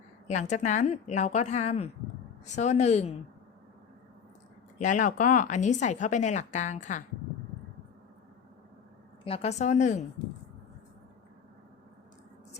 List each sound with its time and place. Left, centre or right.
0.3 s a woman's voice: left
4.8 s speech: left
9.2 s a woman's voice: left